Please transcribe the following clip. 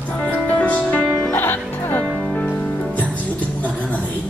Están las cosas. Ya, si yo tengo una gana de ir.